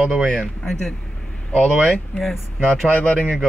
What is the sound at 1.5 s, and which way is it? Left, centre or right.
Speech, left.